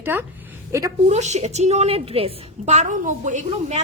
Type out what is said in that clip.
এটা পুরো চিননের ড্রেস, 1290। এগুলো।